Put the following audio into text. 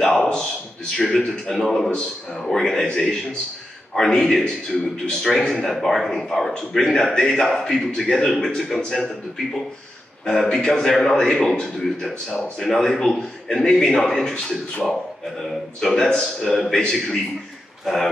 DAOs, distributed anonymous organizations, are needed to strengthen that bargaining power, to bring that data of people together with the consent of the people, because they're not able to do it themselves. They're not able, and maybe not interested as well. So that's basically